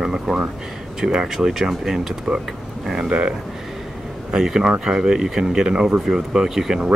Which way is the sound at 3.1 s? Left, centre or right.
Right.